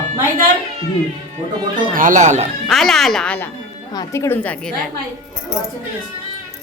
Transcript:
आला आला. आला आला आला. हा, तिकडून जा गेला.